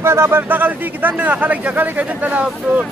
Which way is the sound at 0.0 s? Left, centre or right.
Right.